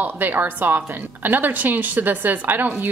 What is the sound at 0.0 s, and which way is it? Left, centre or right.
A woman's voice, right.